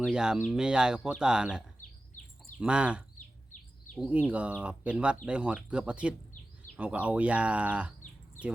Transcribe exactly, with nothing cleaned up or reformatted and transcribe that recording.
มื่อยามแม่ยายกับพ่อตาแหละ มา อุ้งอิงก็เป็นหวัดได้หอดเกือบอาทิตย์ เราก็เอายา ที่